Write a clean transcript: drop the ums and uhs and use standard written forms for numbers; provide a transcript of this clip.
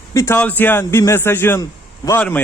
Bir tavsiyen, bir mesajın var mı?